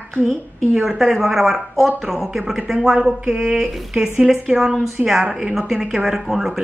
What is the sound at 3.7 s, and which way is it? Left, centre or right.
A woman's voice, centre.